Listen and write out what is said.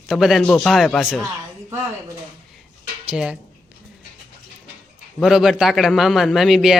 તો બધાને બહુ ભાવે પાછું. હા, ઈ ભાવે બધા. છે બરોબર. તાકડા મામા ને મામી બે.